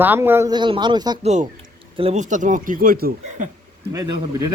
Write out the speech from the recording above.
আম গাছ যদি খালি মানুষ থাকতো তাহলে বুঝতো তোমার কি কইতো।